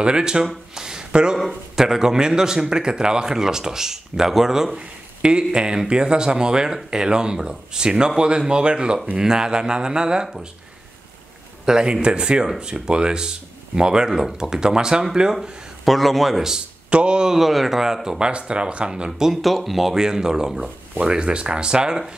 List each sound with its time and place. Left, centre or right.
0.0 s speech: centre
0.7 s a sound: centre
1.4 s speech: centre
11.6 s speech: centre
15.8 s a man's voice: centre
16.5 s speech: centre
17.4 s speech: centre